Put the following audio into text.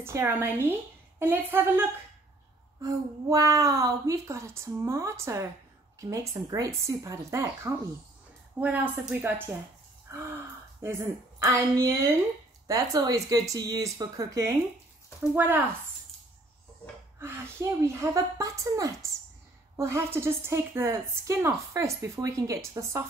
Here on my knee, and let's have a look. Oh wow, we've got a tomato. We can make some great soup out of that, can't we? What else have we got here? There's an onion. That's always good to use for cooking. And what else? Here we have a butternut. We'll have to just take the skin off first before we can get to the soft.